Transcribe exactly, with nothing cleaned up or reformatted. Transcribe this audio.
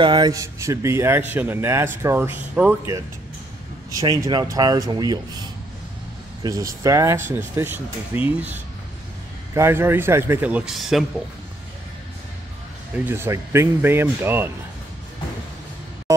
Guys should be actually on the NASCAR circuit changing out tires and wheels. Because as fast and efficient as these guys are, these guys make it look simple. They're just like bing, bam, done.